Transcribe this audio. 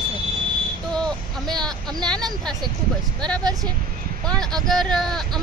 તો અમને આનંદ થશે ખૂબ જ, બરાબર છે. પણ અગર